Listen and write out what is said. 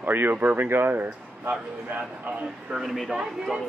Are you a bourbon guy or? Not really, man. Bourbon and me don't really.